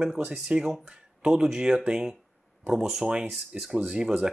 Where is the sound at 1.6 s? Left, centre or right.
Centre.